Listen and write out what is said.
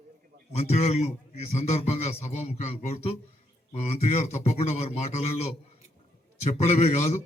మంత్రివర్యులను ఈ సందర్భంగా సభాముఖంగా కోరుతూ, మా మంత్రి గారు తప్పకుండా వారి మాటలలో చెప్పడమే కాదు.